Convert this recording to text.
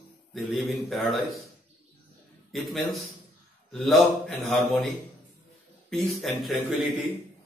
They live in paradise. It means love and harmony, peace and tranquility.